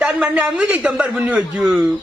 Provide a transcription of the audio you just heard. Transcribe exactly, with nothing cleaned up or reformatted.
তার মানে আমি যেতাম পারবো নি হজু।